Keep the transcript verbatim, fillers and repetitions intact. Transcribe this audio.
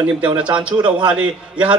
निम्त्याउन चाहन्छु र उहाँले यहाँ।